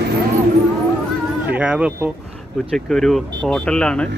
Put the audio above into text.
ഷിഹാബ് അപ്പോൾ ഉച്ചയ്ക്കൊരു ഹോട്ടലിലാണ്.